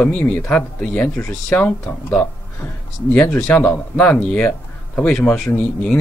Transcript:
秘密，她的颜值是相等的，颜值相当的。那你，他为什么是你宁？